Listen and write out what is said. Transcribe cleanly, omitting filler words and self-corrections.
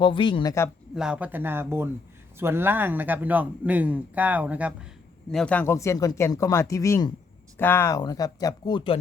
พาะวิ่งนะครับลาวพัฒนาบนส่วนล่างนะครับพี่น้อง19นะครับ แนวทางของเซียนขอนแก่นก็มาที่วิ่ง 9 นะครับ จับคู่จน